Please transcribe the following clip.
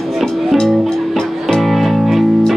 (no speech)